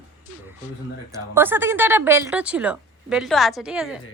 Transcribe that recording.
তো খুবই সুন্দর একটা। ওর সাথে কিন্তু একটা বেল্টও ছিল, বেল্টও আছে, ঠিক আছে।